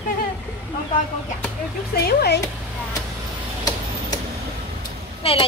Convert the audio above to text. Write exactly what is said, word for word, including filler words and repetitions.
Con coi cô chặt vô chút xíu đi. Này là.